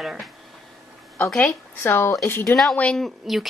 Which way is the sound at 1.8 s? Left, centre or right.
Left.